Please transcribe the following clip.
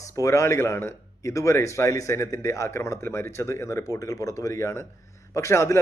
പോരാളികളാണ് ഇതുവരെ ഇസ്രായേലി സൈന്യത്തിന്റെ ആക്രമണത്തിൽ മരിച്ചത് എന്ന റിപ്പോർട്ടുകൾ പുറത്തു വരികയാണ്. പക്ഷേ.